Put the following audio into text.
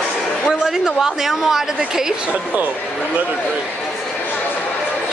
We're letting the wild animal out of the cage? No, we let her drink.